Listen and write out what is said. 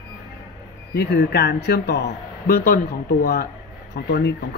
นี่คือการเชื่อมต่อเบื้องต้นของตัวนี้ของ